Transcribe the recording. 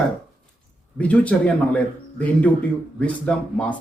Biju Cherian Manalel, the intuitive wisdom master.